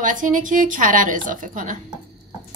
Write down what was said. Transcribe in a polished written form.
نوبت اینه که کره رو اضافه کنم.